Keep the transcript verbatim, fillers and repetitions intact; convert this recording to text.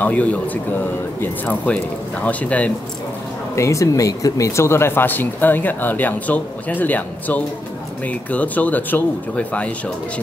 然后又有这个演唱会，然后现在等于是每个每周都在发新，呃，应该呃两周，我现在是两周，每隔周的周五就会发一首新。